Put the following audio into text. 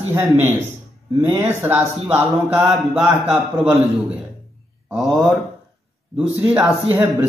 है मेष। मेष राशि वालों का विवाह का प्रबल योग है। और दूसरी राशि है।